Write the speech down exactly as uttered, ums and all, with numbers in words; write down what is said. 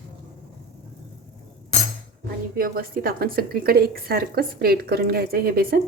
आणि व्यवस्थित आपण सगळीकडे एकसारखं स्प्रेड करून घ्यायचं हे बेसन.